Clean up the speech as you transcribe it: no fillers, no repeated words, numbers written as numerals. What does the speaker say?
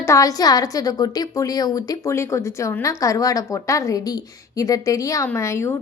தாளித்து அரைச்சதை கொட்டி புளியை ஊற்றி புளி கொதிச்ச உடனே கருவாடை போட்டால் ரெடி. இதை தெரியாமல்.